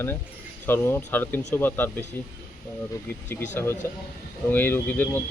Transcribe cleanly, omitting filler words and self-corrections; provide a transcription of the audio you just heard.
এখানে সর্বমোট 350 বা তার বেশি রোগীর চিকিৎসা হয়েছে এবং এই রোগীদের মধ্যে।